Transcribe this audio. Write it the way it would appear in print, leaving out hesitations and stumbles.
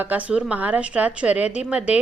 बकासूर महाराष्ट्रात शर्यतीमध्ये.